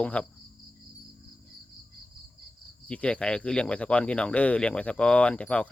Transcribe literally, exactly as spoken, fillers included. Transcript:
งครับ ที่แก้ไขคือเลี้ยงไว้สะก่อนพี่น้องเด้อเลี้ยงไว้สะก่อนจะเฝ้า